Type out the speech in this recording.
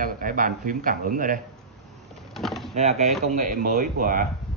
Cái bàn phím cảm ứng ở đây. Đây là cái công nghệ mới của.